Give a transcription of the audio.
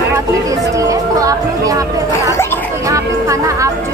बहुत ही टेस्टी है। तो आप लोग यहाँ पे अगर आते हैं तो यहाँ पे खाना आप जो